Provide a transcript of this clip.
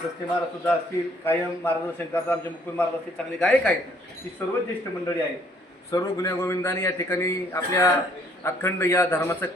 दस्ते महाराज सुद्धा असतील, कायम मार्गदर्शन करतात. आमचे मुकुंद महाराज असतील, चांगले गायक आहेत. ही सर्व ज्येष्ठ मंडळी आहेत. सर्व गुन्ह्यागोविंदाने या ठिकाणी आपल्या अखंड या धर्माचं.